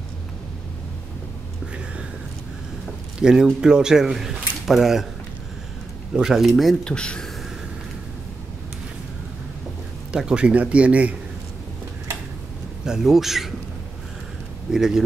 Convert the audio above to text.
Tiene un closet para los alimentos. Esta cocina tiene la luz. Mire, tiene